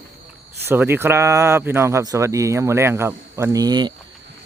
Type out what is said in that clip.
สวัสดีครับพี่น้องครับ สวัสดียามมื้อแลงครับ วันนี้